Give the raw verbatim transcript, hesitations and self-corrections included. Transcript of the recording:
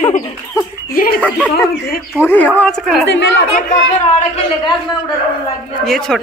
ये तो दिखाऊं थे। पूरी आवाज कर। उसने मेला छोटा फिर आड़ा खेलेगा, मैं उड़र रोने लगी। ये छोटा।